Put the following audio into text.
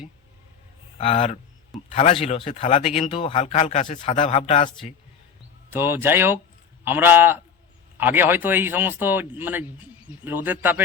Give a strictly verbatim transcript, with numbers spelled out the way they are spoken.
আর থালা ছিল, সে থালাতে কিন্তু হালকা হালকা সে সাদা ভাবটা আসছে। তো যাই হোক, আমরা আগে হয়তো এই সমস্ত মানে রোদের তাপে।